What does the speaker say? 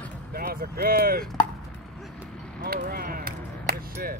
That was a good. All right. Good shit.